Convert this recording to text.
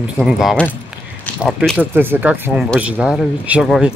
Sandale. A pitate se kak sam u Božidarevićevoj.